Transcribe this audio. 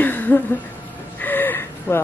Well,